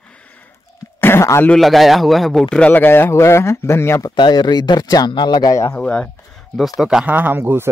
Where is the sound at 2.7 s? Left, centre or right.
Left.